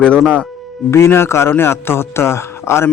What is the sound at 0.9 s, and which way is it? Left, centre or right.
Speech, left.